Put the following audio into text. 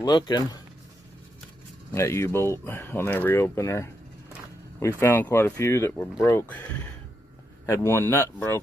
Looking at U-bolt on every opener, we found quite a few that were broke. Had one nut broke.